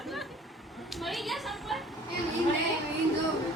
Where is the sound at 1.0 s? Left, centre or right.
Centre.